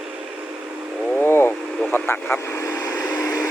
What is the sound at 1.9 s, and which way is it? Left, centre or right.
Vehicle, left.